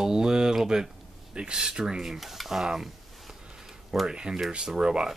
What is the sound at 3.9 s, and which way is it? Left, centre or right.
Speech, centre.